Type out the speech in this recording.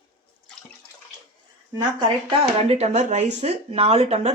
நான் கரெக்டாக 2 tumbler rice, 4 tumbler.